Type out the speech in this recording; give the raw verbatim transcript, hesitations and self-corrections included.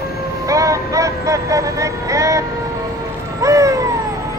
Merry Christmas, everything, kids! Woo!